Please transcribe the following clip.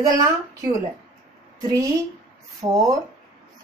இதெல்லாம் கியூல 3 4.